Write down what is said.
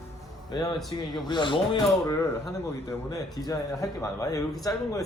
왜냐면 지금 이게 우리가 long hair를 하는 거기 때문에 디자인을 할 게 많아요. 만약에 이렇게 짧은 거에.